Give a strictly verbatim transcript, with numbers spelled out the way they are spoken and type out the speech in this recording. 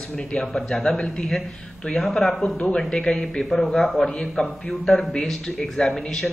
Minute यहाँ पर ज़्यादा मिलती है। तो यहाँ पर आपको दो घंटे का ये पेपर होगा और ये computer based examination.